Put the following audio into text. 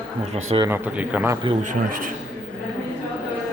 Można sobie na takiej kanapie usiąść.